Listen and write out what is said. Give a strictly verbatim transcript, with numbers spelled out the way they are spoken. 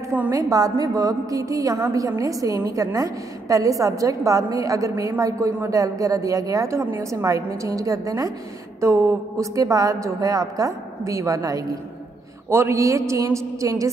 Form में बाद में वर्ब की थी, यहाँ भी हमने सेम ही करना है। पहले सब्जेक्ट, बाद में अगर मे, माइट कोई मॉडल वगैरह दिया गया है तो हमने उसे माइट में चेंज कर देना है। तो उसके बाद जो है आपका we one आएगी और ये चेंज चेंजेस।